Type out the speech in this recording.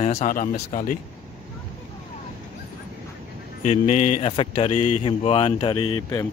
Sangat ramai sekali. Ini efek dari himbauan dari BMKG.